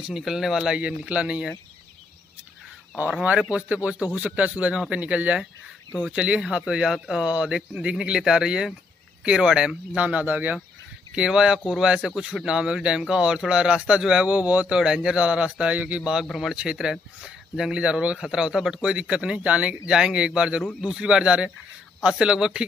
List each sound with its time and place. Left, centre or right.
0.0 s speech: centre
0.7 s a man's voice: right
3.0 s a man's voice: right
11.1 s speech: centre
16.0 s speech: centre